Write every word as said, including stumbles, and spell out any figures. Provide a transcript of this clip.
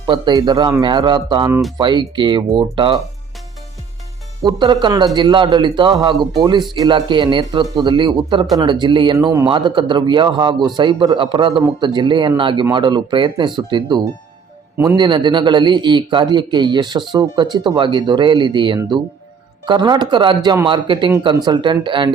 ಇಪ್ಪತ್ತೈದರ marathon five K ಓಟ. ಉತ್ತರ ಕನ್ನಡ ಜಿಲ್ಲಾಡಳಿತ ಹಾಗೂ ಪೊಲೀಸ್ ಇಲಾಖೆಯ ನೇತೃತ್ವದಲ್ಲಿ ಉತ್ತರ ಕನ್ನಡ ಜಿಲ್ಲೆಯನ್ನು ಮಾದಕ ದ್ರವ್ಯ ಹಾಗೂ ಸೈಬರ್ ಅಪರಾಧ ಮುಕ್ತ ಜಿಲ್ಲೆಯನ್ನಾಗಿ ಮಾಡಲು ಪ್ರಯತ್ನಿಸುತ್ತಿದ್ದು, ಮುಂದಿನ ದಿನಗಳಲ್ಲಿ ಈ ಕಾರ್ಯಕ್ಕೆ ಯಶಸ್ಸು ಖಚಿತವಾಗಿ ದೊರೆಯಲಿದೆ ಎಂದು ಕರ್ನಾಟಕ ರಾಜ್ಯ marketing consultant and.